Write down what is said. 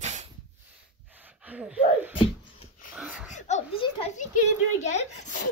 Oh, did you touch me? Can you do it again?